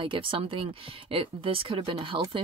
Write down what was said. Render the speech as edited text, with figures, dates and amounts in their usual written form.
Like if something, this could have been a health